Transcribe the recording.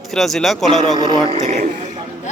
সাতক্ষীরা জেলা কলারোয়া গরুহাট থেকে।